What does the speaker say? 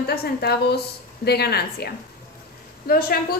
Centavos de ganancia. Los shampoos.